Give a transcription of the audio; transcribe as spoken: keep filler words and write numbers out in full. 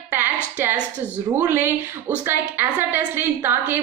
Patch test जरूर लें, उसका एक ऐसा टेस्ट लें ताकि।